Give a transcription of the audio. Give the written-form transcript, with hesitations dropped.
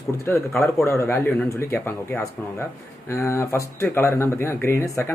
கொடுத்துட்டு அதுக்கு colour கோடோட value என்னன்னு சொல்லி கேட்பாங்க. ஓகே, ஆஸ்க் பண்ணுவாங்க. ஃபஸ்ட்டு கலர் என்ன பார்த்தீங்கன்னா க்ரீனு, செகண்ட்.